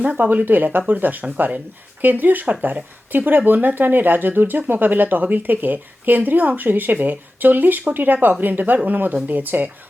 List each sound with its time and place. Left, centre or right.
0.0 s a woman's voice: right